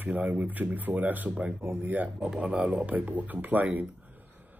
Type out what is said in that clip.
You know, with Jimmy Floyd Hasselbaink on the app. I know a lot of people were complaining.